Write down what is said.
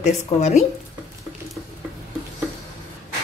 వేసుకోవాలి.